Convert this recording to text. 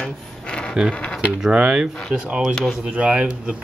Okay, to the drive. This always goes to the drive. The